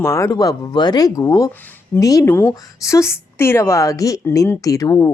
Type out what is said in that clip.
ಮಾಡುವವರೆಗೂ ನೀನು ಸುಸ್ಥಿರವಾಗಿ ನಿಂತಿರು.